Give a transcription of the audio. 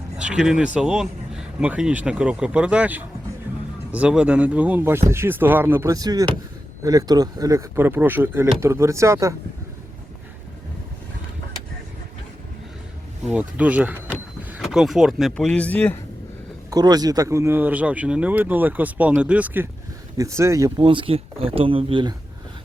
Шкіряний салон, механічна коробка передач, заведений двигун, бачите, чисто гарно працює. Перепрошую, електродверцята. От, дуже комфортний по їзді. Корозії так ржавчини не видно, легкосплавні диски. І це японський автомобіль.